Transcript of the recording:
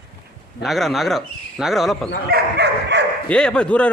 ನಾಗರ ನಾಗರ ನಾಗರ ಅಲ್ಲಪ್ಪ. ಏ ಅಪ್ಪ ದೂರ.